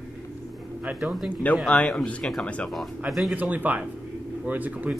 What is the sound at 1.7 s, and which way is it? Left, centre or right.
Speech, centre.